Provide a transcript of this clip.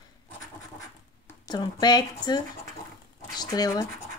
Trompete, estrela.